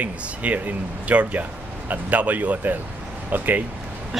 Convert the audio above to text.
Here in Georgia at W Hotel. Okay?